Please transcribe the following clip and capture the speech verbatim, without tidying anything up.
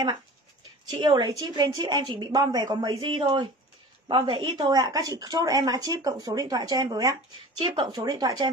Em ạ. Chị yêu lấy chip lên chip, em chỉ bị bom về có mấy gì thôi. Bom về ít thôi ạ. Các chị chốt em mã chip cộng số điện thoại cho em với ạ. Chip cộng số điện thoại cho em.